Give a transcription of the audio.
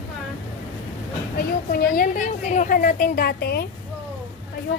Ayoko niya. Yan ba yung kinuha natin dati? Ayoko.